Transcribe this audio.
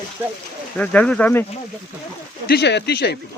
జరుగు స్వామి. తీసేయ తీసేయ ఇప్పుడు.